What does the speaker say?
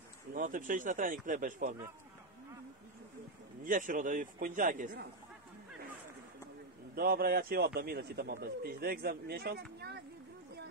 No ty przyjdź na trening, ty będziesz w formie. Nie w środę, w poniedziałek jest. Dobra, ja ci oddam, ile ci tam oddać? 5 dych za miesiąc?